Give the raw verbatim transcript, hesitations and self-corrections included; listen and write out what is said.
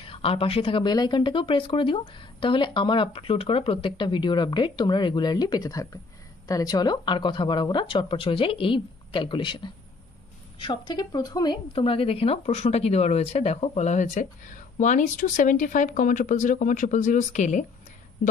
আর পাশে থাকা bell আইকনটাকেও press করে দিও, তাহলে আমার আপলোড করা প্রত্যেকটা ভিডিওর আপডেট তোমরা রেগুলারলি পেতে থাকবে। তাহলে চলো আর কথা বাড়াবো না, চটপট চলে যাই এই ক্যালকুলেশনে। সব থেকে প্রথমে তোমরা আগে দেখে নাও প্রশ্নটা কি দেওয়া রয়েছে। দেখো বলা হয়েছে one is to seventy five comma triple zero comma triple zero স্কেলে।